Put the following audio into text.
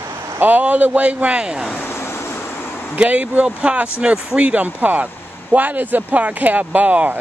All the way round. Gabriel Posner Freedom Park. Why does the park have bars?